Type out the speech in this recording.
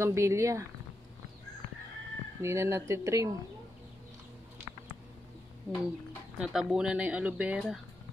Bougainvillea. Hindi na natitrim. Natabunan na yung aloe vera.